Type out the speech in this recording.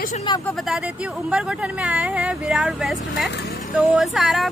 मैं आपको बता देती हूँ, उम्बरगोठन में आए हैं, विरार वेस्ट में। तो सारा